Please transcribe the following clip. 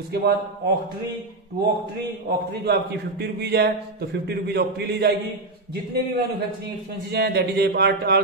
उसके बाद octree to octree, octree जो आपकी 50 रुपीज है तो 50 रुपीज ऑक्ट्री ली जाएगी। जितने भी मैन्युफैक्चरिंग एक्सपेंसेस हैं that is a part.